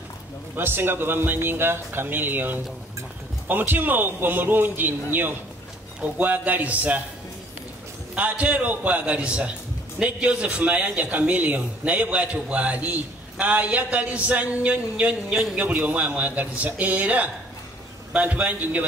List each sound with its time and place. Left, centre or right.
0.6 s a man's voice: right
8.2 s a man's voice: right